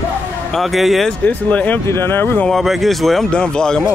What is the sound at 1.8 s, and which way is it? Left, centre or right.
Speech, left.